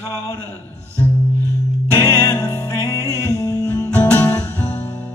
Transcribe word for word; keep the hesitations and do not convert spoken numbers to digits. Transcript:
Taught us anything.